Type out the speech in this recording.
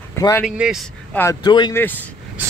Planning this, doing this.